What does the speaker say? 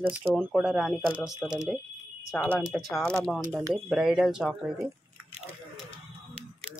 Stone కూడా రాణి colour వస్తుందండి. చాలా అంటే చాలా బాగుందండి. బ్రైడల్ చోకర్ ఇది.